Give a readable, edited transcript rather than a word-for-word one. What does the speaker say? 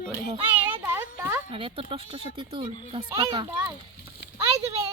আর এত টসটসা তেঁতুল গাছ পাকা।